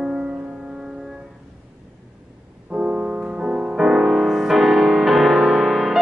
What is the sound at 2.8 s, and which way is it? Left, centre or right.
Music, centre.